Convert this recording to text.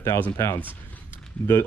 1,000 pounds. The